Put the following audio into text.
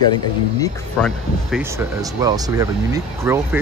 Getting a unique front fascia as well. So we have a unique grille